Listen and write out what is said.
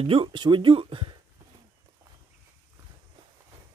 Sejuk, sejuk.